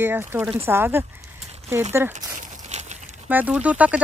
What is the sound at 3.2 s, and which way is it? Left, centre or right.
Speech, centre.